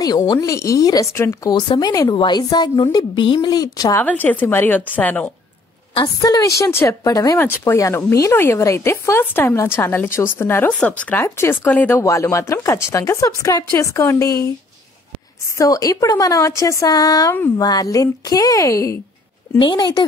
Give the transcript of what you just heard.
Only ఈ restaurant కోసమే నేను వైజాగ్ నుండి భీమిలి ట్రావెల్ చేసి మరీ వచ్చాను. అస్సలు విషయం చెప్పడమే మర్చిపోయాను. మీలో ఎవరైతే ఫస్ట్ టైం నా ఛానల్ని చూస్తున్నారో, సబ్స్క్రైబ్ చేసుకోలేదో వాళ్ళు మాత్రం ఖచ్చితంగా సబ్స్క్రైబ్ చేసుకోండి. సో ఇప్పుడు మనం వచ్చేసాం మార్లిన్ కేక్. నేనైతే